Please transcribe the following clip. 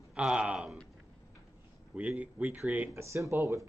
We create a simple with